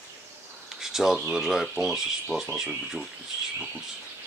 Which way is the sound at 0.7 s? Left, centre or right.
Centre.